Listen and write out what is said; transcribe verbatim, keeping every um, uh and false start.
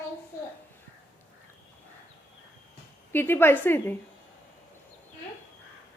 किती पैसे ते?